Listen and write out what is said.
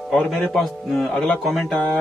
और मेरे पास अगला कमेंट आया।